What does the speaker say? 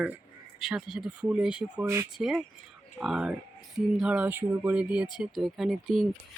সাথে সাথে ফুল এসে পড়েছে আর সিম ধরাও শুরু করে দিয়েছে। তো এখানে তিন